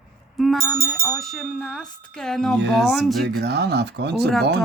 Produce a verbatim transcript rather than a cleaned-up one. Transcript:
Mamy osiemnastkę, no Jest bądzik. Wygrana w końcu. Uratował.